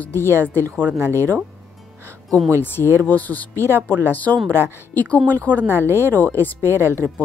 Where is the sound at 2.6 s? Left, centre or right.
Left.